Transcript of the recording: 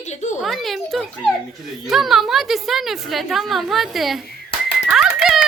Dur. Annem dur. Tamam hadi sen üfle, tamam hadi. Alkış.